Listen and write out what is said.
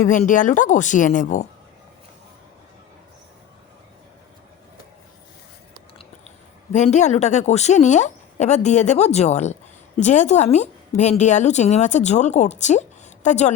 ভেন্ডি আলুটা কষিয়ে নেব। ভেন্ডি আলুটাকে কষিয়ে নিয়ে এবার দিয়ে দেব জল। যেহেতু আমি ভেন্ডি আলু চিংড়ি মাছের ঝোল করছি, তাই জল।